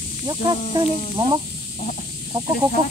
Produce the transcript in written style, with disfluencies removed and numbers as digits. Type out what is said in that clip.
よかったね。桃。ここここ。